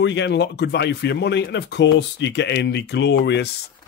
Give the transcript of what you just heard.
You're getting a lot of good value for your money, and of course you're getting the glorious